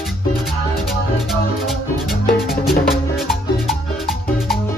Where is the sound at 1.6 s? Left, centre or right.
Centre.